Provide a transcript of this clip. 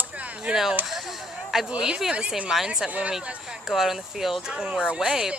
You know, I believe we have the same mindset when we go out on the field when we're away.